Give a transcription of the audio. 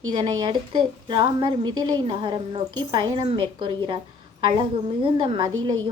இதனையடுத்து ராமர் மிதிலை நகரம் நோக்கி பயணம் மேற்கொள்கிறார். அழகு மிகுந்த மதிலையும்.